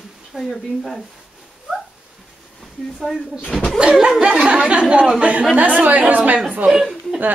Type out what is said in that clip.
Try your beanbag. See the size of it? That's what it was meant for.